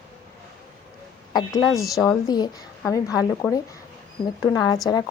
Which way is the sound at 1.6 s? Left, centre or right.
Centre.